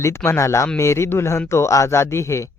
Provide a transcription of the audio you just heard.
ललित म्हणाला, मेरी दुल्हन तो आझादी है.